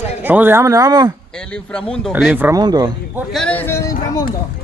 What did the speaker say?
¿Cómo se llama? ¿Le vamos? El inframundo. El inframundo. ¿Por qué le dicen el inframundo?